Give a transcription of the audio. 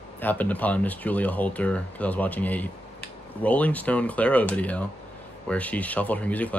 Happened upon Miss Julia Holter because I was watching a Rolling Stone Clairo video where she shuffled her music.